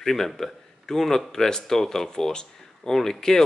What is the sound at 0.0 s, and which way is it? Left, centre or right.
Speech, centre.